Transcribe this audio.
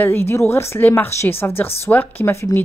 يديروا غير les marchés، ça veut dire السواق كيما في بني.